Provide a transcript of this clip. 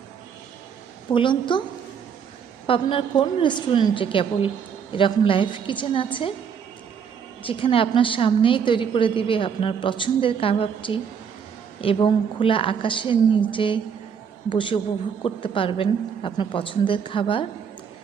বলুন তো, পাবনার কোন রেস্টুরেন্টে কেবল এরকম লাইভ কিচেন আছে, যেখানে আপনার সামনেই তৈরি করে দিবে আপনার পছন্দের কাবাবটি এবং খোলা আকাশের নিচে বসে উপভোগ করতে পারবেন আপনার পছন্দের খাবার?